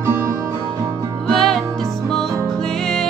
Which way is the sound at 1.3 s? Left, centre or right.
Centre.